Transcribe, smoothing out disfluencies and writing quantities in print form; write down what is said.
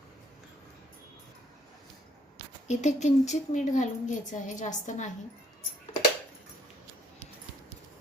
इथे किंचित मीठ घालून घ्यायचं आहे, जास्त नाही.